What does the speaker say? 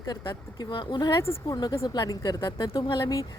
करतात किंवा उन्हाळ्याचंच पूर्ण कसं प्लॅनिंग करतात. तर तुम्हाला मी